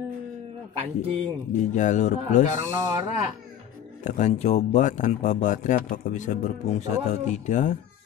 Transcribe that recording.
Kancing di jalur plus. Kita akan coba tanpa baterai apakah bisa berfungsi atau tidak.